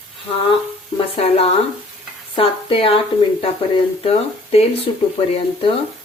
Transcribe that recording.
हा मसाला 7 ते 8 मिनिटापर्यंत तेल सुटूपर्यंत.